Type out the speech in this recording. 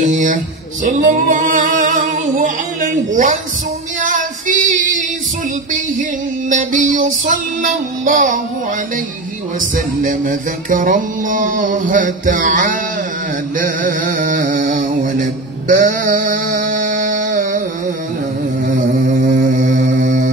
صلى الله عليه. وسمع في صلبه النبي صلى الله عليه وسلم ذكر الله تعالى ولبى.